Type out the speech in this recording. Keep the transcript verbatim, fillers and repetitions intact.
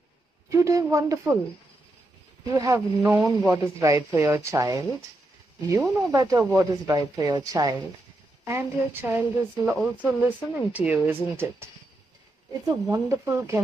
You're doing wonderful. You have known what is right for your child. You know better what is right for your child. And your child is also listening to you, isn't it? It's a wonderful chemistry.